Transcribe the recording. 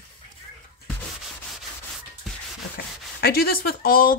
Okay. I do this with all